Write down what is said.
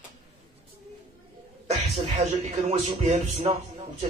أحسن حاجة اللي كنواسيو بها نفسنا.